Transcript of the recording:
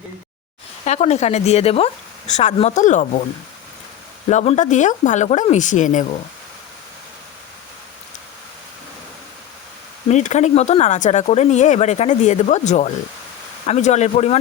এখন এখানে দিয়ে দেব স্বাদ মতো লবণ। লবণটা দিয়ে ভালো করে মিশিয়ে নেব। মিনিট খানিক মতো নাড়াচাড়া করে নিয়ে এবার এখানে দিয়ে দেবো জল। আমি জলের পরিমাণ।